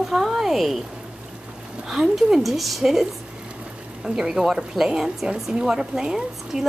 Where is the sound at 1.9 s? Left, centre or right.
Centre.